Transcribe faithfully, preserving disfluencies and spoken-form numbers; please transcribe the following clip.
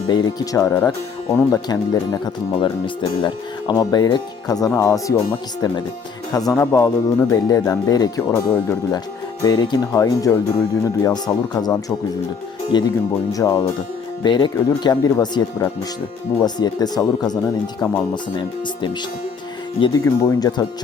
Beyrek'i çağırarak onun da kendilerine katılmalarını istediler. Ama Beyrek Kazan'a asi olmak istemedi. Kazan'a bağlılığını belli eden Beyrek'i orada öldürdüler. Beyrek'in haince öldürüldüğünü duyan Salur Kazan çok üzüldü. Yedi gün boyunca ağladı. Beyrek ölürken bir vasiyet bırakmıştı. Bu vasiyette Salur Kazan'ın intikam almasını istemişti. Yedi gün boyunca.